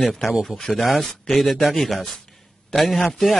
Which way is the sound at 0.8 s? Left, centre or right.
Centre.